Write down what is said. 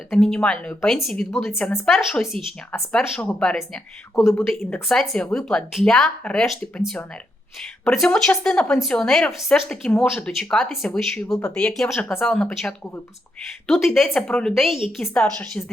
Та мінімальної пенсії відбудеться не з 1 січня, а з 1 березня, коли буде індексація виплат для решти пенсіонерів. При цьому частина пенсіонерів все ж таки може дочекатися вищої виплати, як я вже казала на початку випуску. Тут йдеться про людей, які старше